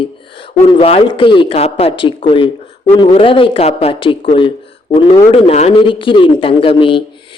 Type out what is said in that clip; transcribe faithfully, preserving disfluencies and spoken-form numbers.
உன் வாழ்க்கையை காப்பாற்றிக்கொள், உன் உறவை காப்பாற்றிக்கொள். உன்னோடு நான் இருக்கிறேன் தங்கமே.